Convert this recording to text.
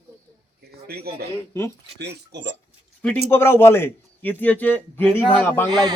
Spitting কোবরাও বলে। এটি হচ্ছে গেড়ি ভাঙা বাংলায়।